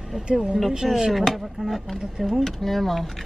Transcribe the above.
Do tyłu, Do wiesz, się tyłu. Podoba kanapa do tyłu. Nie ma.